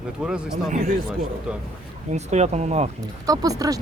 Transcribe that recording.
Нетверезий стан однозначно, так. Він стояти на ногах не міг. Хто постраждав?